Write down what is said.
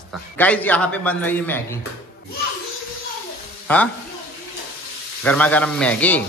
Guys, यहाँ पे बन रही है मैगी। हाँ, गर्मा गर्म मैगी।